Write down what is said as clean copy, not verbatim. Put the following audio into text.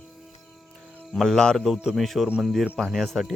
मल्हार गौतमेश्वर मंदिर पाहण्यासाठी.